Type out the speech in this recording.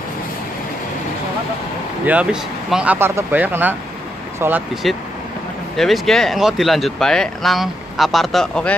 Ya habis mang aparte bae kena sholat disit. Ya wis ge engko dilanjut bae nang aparte, oke.